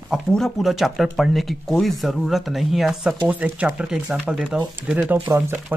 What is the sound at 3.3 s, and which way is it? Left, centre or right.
Speech, right.